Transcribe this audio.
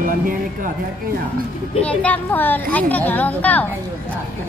Niam txaj muag, Keej cov hluas nkauj.